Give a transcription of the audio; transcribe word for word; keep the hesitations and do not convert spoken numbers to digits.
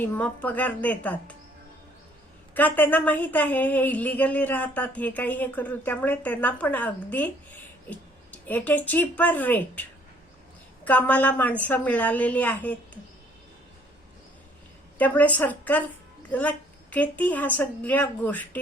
निम्मा पगार देतात. का? त्यांना माहीत आहे हे इलिगली राहतात, हे काही हे करू, त्यामुळे त्यांना पण अगदी at a cheaper rate कामाला माणसं मिळालेली आहेत. त्यामुळे सरकारला किती ह्या सगळ्या गोष्टी.